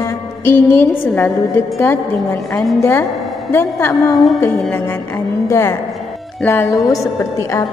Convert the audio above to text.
Ingin selalu dekat dengan Anda dan tak mau kehilangan Anda. Lalu seperti apa?